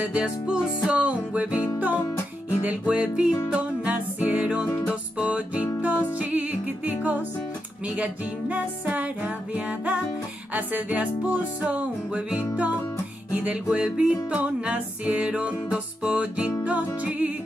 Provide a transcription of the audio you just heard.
Días puso un huevito y del huevito nacieron dos pollitos chiquiticos. Mi gallina zarabiada hace días puso un huevito y del huevito nacieron dos pollitos chiquiticos.